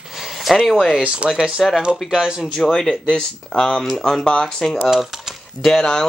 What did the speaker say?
Anyways, like I said, I hope you guys enjoyed this unboxing of Dead Island.